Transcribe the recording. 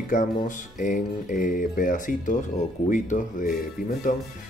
Picamos en pedacitos o cubitos de pimentón.